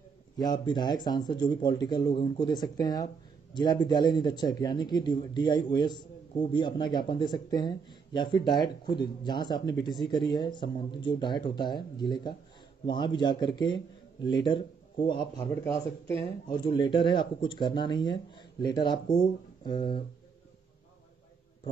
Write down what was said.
या विधायक, सांसद, जो भी पॉलिटिकल लोग हैं उनको दे सकते हैं आप। जिला विद्यालय निरीक्षक यानी कि DIOS को भी अपना ज्ञापन दे सकते हैं, या फिर डायट खुद जहाँ से आपने BTC करी है, संबंधित जो डायट होता है जिले का, वहाँ भी जा करके लेटर को आप फॉरवर्ड करा सकते हैं। और जो लेटर है आपको कुछ करना नहीं है, लेटर आपको।